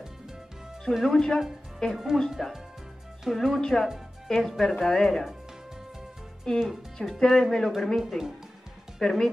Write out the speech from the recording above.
Su lucha es justa, su lucha es verdadera. Y si ustedes me lo permiten,